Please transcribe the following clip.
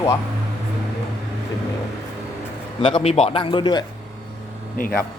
เหรอ10 นิ้ว แล้วก็มีเบาะนั่งด้วย นี่ครับ